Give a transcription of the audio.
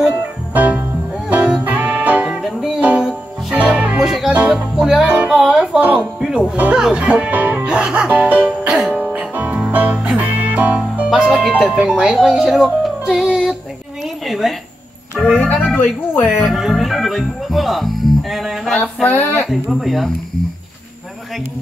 Dan sing musik kali ini kuliah kae farang lho. Pas lagi debeng main kan isine mau cit. Wingi priwe? Wingi kan duwe gue. Iya wingi duwe gue kok lah. Enak-enak. Apa ya? Kayak.